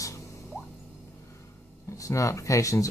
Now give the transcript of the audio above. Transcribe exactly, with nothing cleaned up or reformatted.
It's no applications.